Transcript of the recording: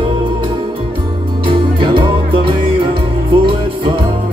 Kan låta mig på ett.